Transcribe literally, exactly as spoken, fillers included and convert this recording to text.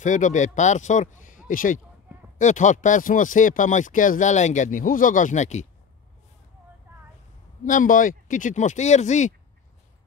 Földobja egy párszor, és egy öt-hat perc múlva szépen majd kezd elengedni. Húzogass neki! Nem baj, kicsit most érzi.